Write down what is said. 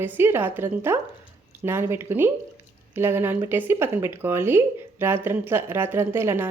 వేసి రాత్రంతా నానబెట్టుకుని ఇలాగ నానబెట్టేసి పక్కన పెట్టుకోవాలి. రాత్రంతా ఇలా.